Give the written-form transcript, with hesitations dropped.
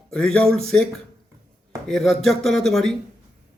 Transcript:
রেজাউল শেখ, এর রাজ্জাকতলাতে বাড়ি।